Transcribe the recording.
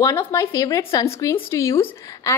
One of my favorite sunscreens to use, and